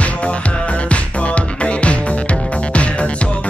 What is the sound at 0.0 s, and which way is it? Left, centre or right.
Music, left.